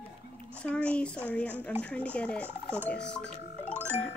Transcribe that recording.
Sorry, I'm trying to get it focused.